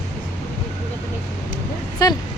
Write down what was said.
चल.